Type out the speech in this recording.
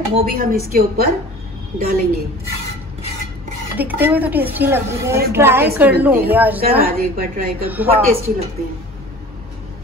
वो भी हम इसके ऊपर डालेंगे। दिखते हुए तो टेस्टी लग रही है, ट्राई कर लूंगी आज। कर आज एक बार ट्राई कर, बहुत टेस्टी लगते हैं।